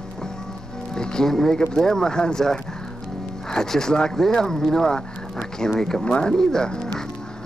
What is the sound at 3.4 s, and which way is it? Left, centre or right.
Speech, centre.